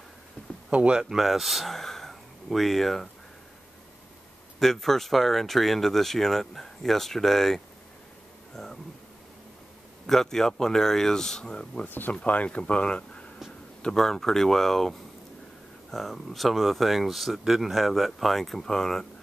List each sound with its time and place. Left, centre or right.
0.7 s speech: centre
4.6 s speech: centre
8.5 s a sound: centre
10.0 s speech: centre
11.9 s speech: left
12.2 s speech: left
13.8 s speech: centre